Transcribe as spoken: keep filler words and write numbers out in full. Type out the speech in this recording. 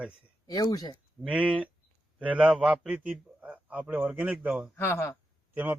છે. એવું છે. મેં પહેલા વાપરી હતી આપણે ઓર્ગેનિક દવા. હા હા. તેમાં.